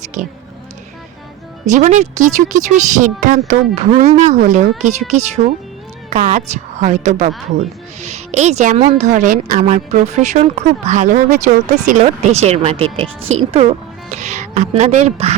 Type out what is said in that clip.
আজকে। জীবনের কিছু কিছু সিদ্ধান্ত ভুল না হলেও কিছু কিছু কাজ হয়তো বা ভুল। এই যেমন ধরেন, আমার প্রফেশন খুব ভালোভাবে চলতেছিল দেশের মাটিতে, কিন্তু আপনাদের।